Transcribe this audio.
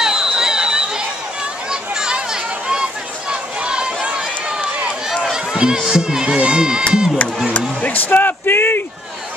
The second goal made, 2-yard gain. Big stop, D!